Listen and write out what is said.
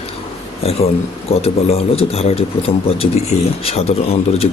এখন কতে বলা হলো যে ধারাটির প্রথম পদ যদি এ, সাধারণ অন্তরযোগ।